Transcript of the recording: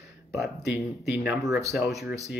But the number of cells you receive.